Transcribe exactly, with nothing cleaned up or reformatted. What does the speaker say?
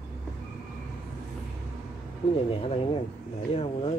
Cứ nhẹ nhẹ tay nha, để không nó.